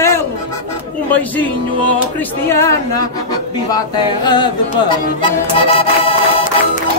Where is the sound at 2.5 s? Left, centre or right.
Centre.